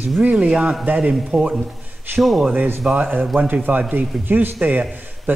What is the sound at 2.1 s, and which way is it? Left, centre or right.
Speech, right.